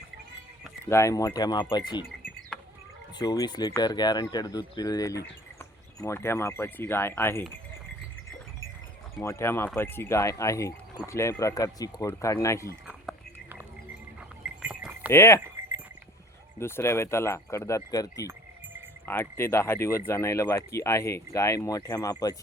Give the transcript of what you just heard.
गाय मोठ्या मापाची, 24 litre guaranteed दूध पिळलेली मोठ्या मापाची गाय आहे. मोठ्या मापाची गाय आहे. कुठल्याही प्रकारची खोडखाड नाही. ए दुसऱ्या वेताला कडदात करती. 8 ते 10 दिवस जाणायला बाकी आहे. गाय मोठ्या मापाची.